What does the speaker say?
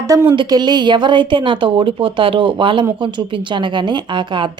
అద్దం ముందుకెళ్ళి ఎవరైతే నాతో ఓడిపోతారో వాళ్ళ ముఖం చూపించాను కానీ ఆ.